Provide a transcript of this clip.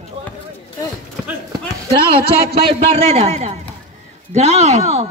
Grau, check by Barreda. Grau.